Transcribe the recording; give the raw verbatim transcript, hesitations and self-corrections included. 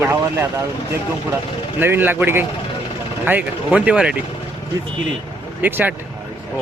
आवरले आता अजून एक दोन पुढा. नवीन लागवडी काही आहे का? कोणती व्हरायटी? तीच केली. एकशे आठ.